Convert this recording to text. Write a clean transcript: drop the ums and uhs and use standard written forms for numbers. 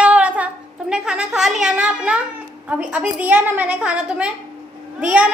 हो रहा था? तुमने खाना खा लिया ना अपना? अभी अभी दिया ना मैंने खाना तुम्हें, दिया ना।